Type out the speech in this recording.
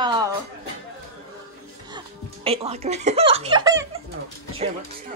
Oh. Wait, lock him in. Lock him in. No, Chandler, stop.